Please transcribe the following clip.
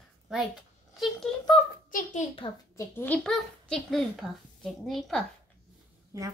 Like Jigglypuff, Jigglypuff, Jigglypuff, Jigglypuff, Jigglypuff. Now.